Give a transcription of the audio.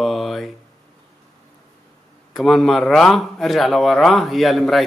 كمان مرة ارجع لورا، هي المراية.